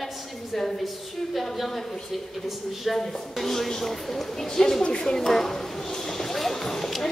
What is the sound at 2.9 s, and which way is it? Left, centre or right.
A woman's voice, centre.